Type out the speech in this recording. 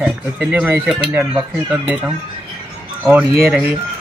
तो चलिए मैं इसे पहले अनबॉक्सिंग कर देता हूँ। और ये रही।